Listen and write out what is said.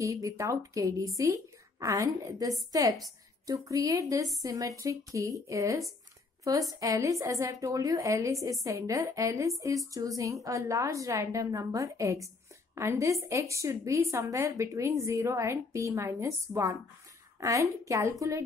Without KDC, and the steps to create this symmetric key is, first Alice, as I have told you, Alice is sender. Alice is choosing a large random number x, and this x should be somewhere between 0 and p minus 1, and calculate.